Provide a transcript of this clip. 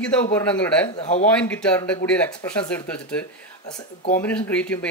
സംഗീത ഉപകരണങ്ങളുടെ ഹവായിൻ ഗിറ്റാറിന്റെ കൂടി ഒരു എക്സ്പ്രഷൻസ് എടുത്ത് വെച്ചിട്ട് കോമ്പിനേഷൻ ക്രിയേറ്റ് ചെയ്യുമ്പോൾ.